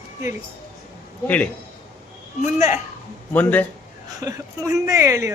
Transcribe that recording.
ಹೇಳಿ. ಹೇಳಿ. ಮುಂದೆ. ಮುಂದೆ. ಮುಂದೆ ಹೇಳಿ.